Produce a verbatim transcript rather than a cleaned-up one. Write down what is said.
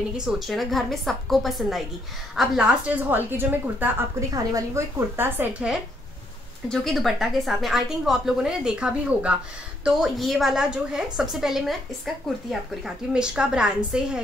की सोच रहे हैं ना, घर में सबको पसंद आएगी। अब last is hall की जो मैं कुर्ता आपको दिखाने वाली हूँ वो एक कुर्ता सेट है जो कि दुपट्टा के साथ में, I think वो आप लोगों ने देखा भी होगा। तो ये वाला जो है, सबसे पहले मैं इसका कुर्ती आपको दिखाती हूँ, मिश्का ब्रांड से है।